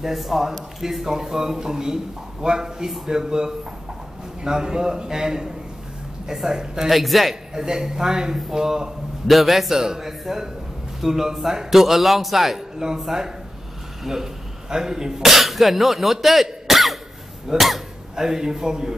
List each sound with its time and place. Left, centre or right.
0.0 s a man's voice: centre
6.9 s a man's voice: centre
7.5 s a man's voice: centre
9.3 s a man's voice: centre
18.1 s a man's voice: centre